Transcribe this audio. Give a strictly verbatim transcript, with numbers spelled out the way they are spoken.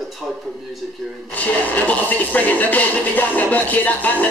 Type of music you're into. Yeah, the bottle city springing, the calls with me younger, murky that band.